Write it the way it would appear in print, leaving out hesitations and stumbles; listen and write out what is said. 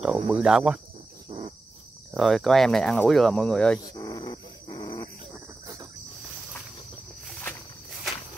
Trời bự đã quá. Rồi có em này ăn ủi được rồi mọi người ơi.